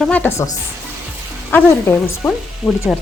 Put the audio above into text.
Tomato sauce അതൊരു table spoon കൂടി ചേർത്ത്.